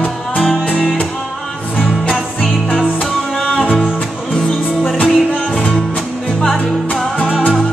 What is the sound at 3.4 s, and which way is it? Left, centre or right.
Music, centre.